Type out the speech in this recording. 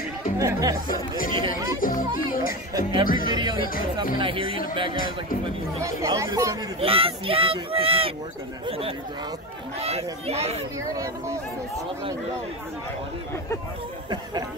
Every video he puts up and I hear you in the background is like the funniest thing. I was gonna send you the video to see if you could work on that for me, bro. My spirit animal is a screaming goat.